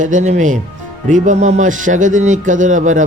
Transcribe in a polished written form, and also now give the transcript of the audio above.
ரிபமம ஷகதினி கதுரபர.